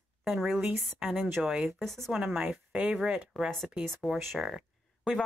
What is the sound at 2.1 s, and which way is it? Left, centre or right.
Speech, centre.